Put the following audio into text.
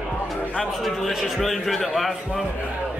Absolutely delicious. Really enjoyed that last one.